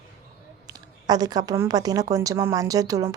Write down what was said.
அதுக்கப்புறமா பார்த்திங்கன்னா கொஞ்சமாக மஞ்சள் தூளும்.